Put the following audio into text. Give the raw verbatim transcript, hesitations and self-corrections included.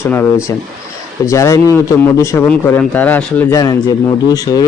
রয়েছেন। তো যারাই নিয়মিত মধু সেবন করেন, তারা আসলে জানেন যে মধু শরীরের।